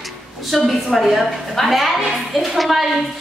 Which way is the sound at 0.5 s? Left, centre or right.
Centre.